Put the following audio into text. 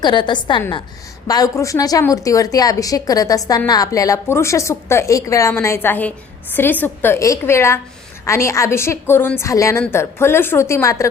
करत असताना, बाळकृष्णाच्या मूर्तीवरती अभिषेक करत असताना आपल्याला पुरुष सूक्त एक वेळा म्हणायचं आहे, स्त्रीसूक्त एक वेळा आणि अभिषेक करून झाल्यानंतर फलश्रुती मात्र.